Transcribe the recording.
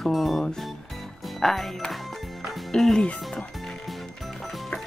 Ahí va. Listo.